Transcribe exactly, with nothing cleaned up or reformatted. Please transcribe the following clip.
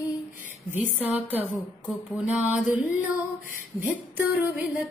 విశాఖ ఉక్కు పునాదుల్లో నెత్తురు విల.